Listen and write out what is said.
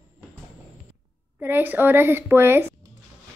3 horas después.